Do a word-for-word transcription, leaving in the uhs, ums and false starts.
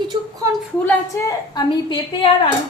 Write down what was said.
কিছুক্ষণ ফুল আছে, আমি পেঁপে আর আলু।